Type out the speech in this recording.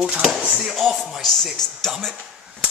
Stay off my six, damn it.